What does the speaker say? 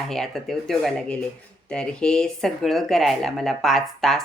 आहे, आता ते उद्योगाला गेले. तर हे सगळं करायला मला 5 तास.